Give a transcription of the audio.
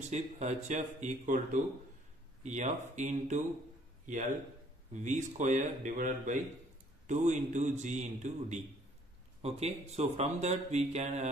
HF equal to F into L V square divided by 2 into G into D. Okay, so from that we can